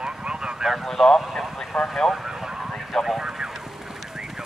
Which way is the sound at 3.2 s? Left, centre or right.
Centre.